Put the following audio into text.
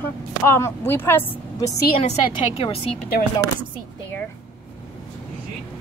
We pressed receipt and it said take your receipt, but there was no receipt there.